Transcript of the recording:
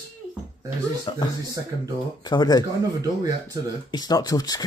There's his second door. Cody. He's got another door yet to do. It's not touch.